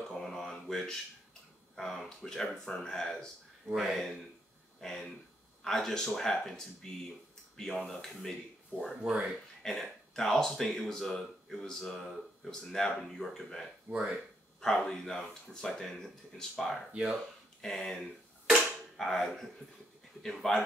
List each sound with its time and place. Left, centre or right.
0.1 s mantra: centre
1.8 s speech: centre
7.7 s speech: centre
8.0 s speech: centre
13.8 s speech: centre
14.6 s speech: centre
16.9 s speech: centre
17.2 s speech: centre